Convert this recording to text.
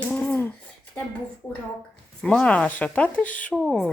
В тебе був урок. Маша, та ти що?